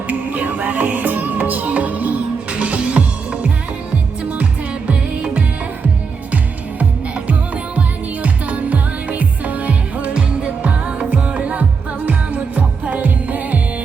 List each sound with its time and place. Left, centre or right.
0.1 s music: right
4.9 s music: right
7.3 s music: right